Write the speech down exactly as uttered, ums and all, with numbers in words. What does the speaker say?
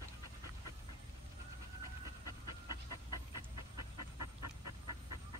(no speech)